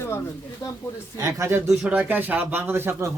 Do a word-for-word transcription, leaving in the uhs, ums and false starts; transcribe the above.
পারবেন। কি দাম করেছি? এক হাজার দুইশো টাকায় সারা বাংলাদেশে আপনার।